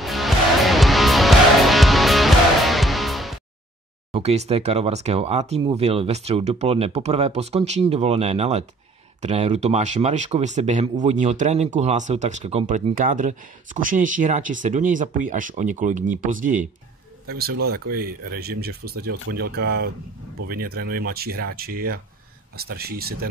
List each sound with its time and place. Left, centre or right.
0.0 s music: centre
4.1 s speech: centre